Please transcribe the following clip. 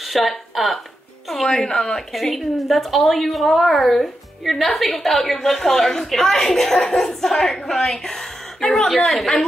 Shut up. I'm not kidding. Keaton, that's all you are. You're nothing without your lip color. I'm just kidding. I'm gonna start crying. I wrote none. I'm